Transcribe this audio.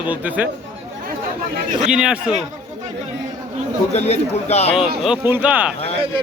বলতেছে। কি নিয়ে আসছো? ফুলকা নিয়েছি, ফুলকা। ও ফুলকা।